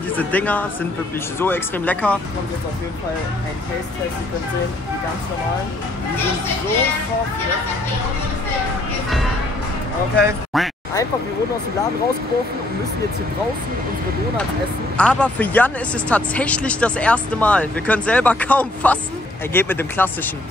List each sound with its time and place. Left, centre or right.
0.2 s speech: centre
10.2 s speech: centre
15.0 s speech: centre